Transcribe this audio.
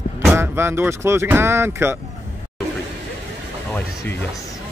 Van doors closing and cut. Oh, I see, yes.